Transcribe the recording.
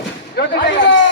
జ్యోతి.